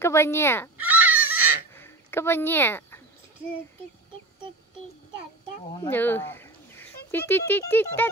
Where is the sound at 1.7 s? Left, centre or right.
Centre.